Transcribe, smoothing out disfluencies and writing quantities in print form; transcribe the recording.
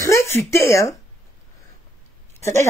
Très futé, hein. C'est que